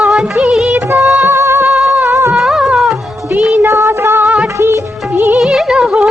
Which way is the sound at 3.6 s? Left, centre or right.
Right.